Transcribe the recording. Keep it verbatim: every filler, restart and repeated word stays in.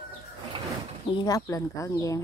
Dưới gốc lên cỡ gan.